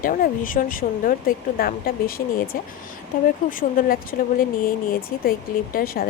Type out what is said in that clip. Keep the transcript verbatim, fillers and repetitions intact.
এটাও না ভীষণ সুন্দর, তো একটু দামটা বেশি নিয়েছে, তবে খুব সুন্দর লাগছিলো বলে নিয়েই নিয়েছি। তো এই ক্লিপটার সাথে।